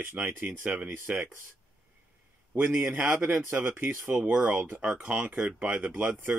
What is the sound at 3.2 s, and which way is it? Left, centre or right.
Speech, right.